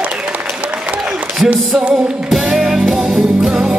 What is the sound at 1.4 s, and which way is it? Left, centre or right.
Music, right.